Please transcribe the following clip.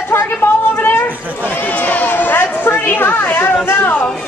Target ball over there? That's pretty high, I don't know.